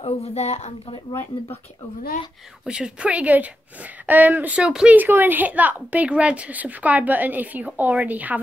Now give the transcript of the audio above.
Over there and got it right in the bucket over there, which was pretty good. So please go and hit that big red subscribe button if you already haven't.